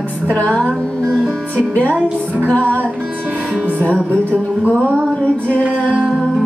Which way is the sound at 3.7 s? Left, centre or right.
Left.